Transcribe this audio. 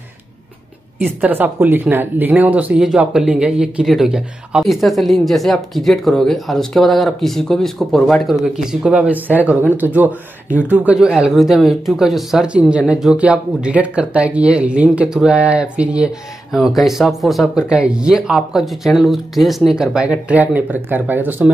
इस तरह से आपको लिखना है। लिखने के बाद दोस्तों ये जो आपका लिंक है ये क्रिएट हो गया। अब इस तरह से लिंक जैसे आप क्रिएट करोगे और उसके बाद अगर आप किसी को भी इसको प्रोवाइड करोगे, किसी को भी आप शेयर करोगे ना, तो जो यूट्यूब का जो एल्गोरिदम है, यूट्यूब का जो सर्च इंजन है, जो कि आप डिटेक्ट करता है कि ये लिंक के थ्रू आया है या फिर ये कहीं सब फॉर सब करके आया, ये आपका जो चैनल उस ट्रेस नहीं कर पाएगा, ट्रैक नहीं कर पाएगा। दोस्तों मैं